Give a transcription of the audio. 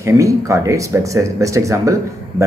Hemichordates, best example.